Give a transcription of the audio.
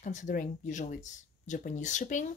considering usually it's Japanese shipping.